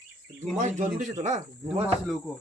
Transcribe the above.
2 মাস জল উঠেছে তো না? 2 মাস। লোক।